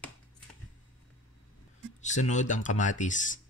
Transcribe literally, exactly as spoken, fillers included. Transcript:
Sunod ang kamatis.